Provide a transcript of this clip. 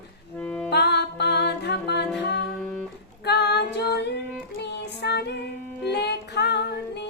পা পা ধা পা ধা কাজল নিসারে লেখা।